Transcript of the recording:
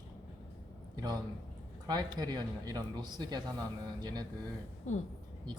이런 criterion이나 이런 loss 계산하는 얘네들.